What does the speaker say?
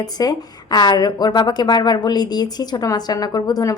আর ওর বাবাকে বারবার বলেই দিয়েছি ছোট মাছ রান্না করবো, ধনে।